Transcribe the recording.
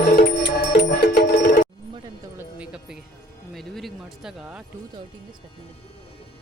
ತುಂಬ ಟೈಮ್ ತೊಗೊಳೋದು ಮೇಕಪ್ಪಿಗೆ. ನಮ್ಮ ಯದುವೀರಿಗೆ ಮಾಡಿಸಿದಾಗ 2:30ಯಿಂದ ಸ್ಟಾರ್ಟ್ ಮಾಡಿದ್ವಿ.